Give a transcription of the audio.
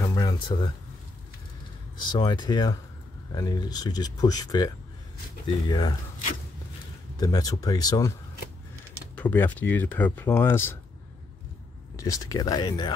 Come round to the side here and you literally just push fit the metal piece on. Probably have to use a pair of pliers just to get that in there.